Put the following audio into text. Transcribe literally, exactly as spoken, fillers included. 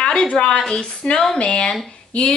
How to draw a snowman using